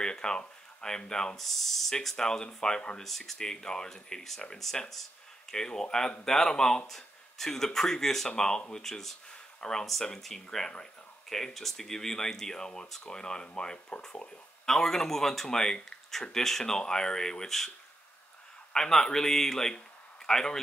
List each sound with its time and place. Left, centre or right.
0.0 s speech: centre
3.0 s speech: centre; by 14.3 s left
14.7 s speech: centre